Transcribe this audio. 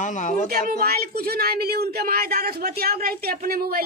उनके मोबाइल कुछ नहीं मिली, उनके माए दादा से बतियाओ रही थे अपने मोबाइल।